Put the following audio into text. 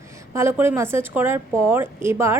ভালো করে ম্যাসাজ করার পর এবার।